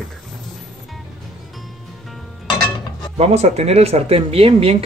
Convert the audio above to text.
Vamos a tener el sartén bien, bien